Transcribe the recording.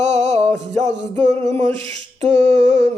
yazdırmıştır.